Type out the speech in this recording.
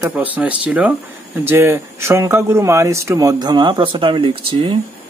একটা প্রশ্ন এসেছিল যে সংখ্যাগুরু মান is to মধ্যমা, প্রশ্নটা আমি লিখছি।